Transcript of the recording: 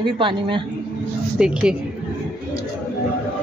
भी पानी में, देखिए।